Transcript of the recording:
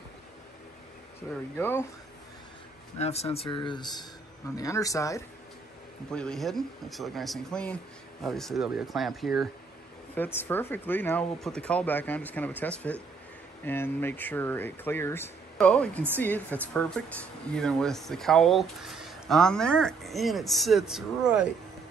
So there we go. Nav sensor is on the underside, completely hidden. Makes it look nice and clean. Obviously there'll be a clamp here. Fits perfectly. Now we'll put the cowl back on, just kind of a test fit, and make sure it clears. So you can see it fits perfect, even with the cowl on there, and it sits right